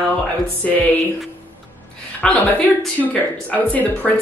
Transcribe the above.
I would say, I don't know, my favorite two characters. I would say the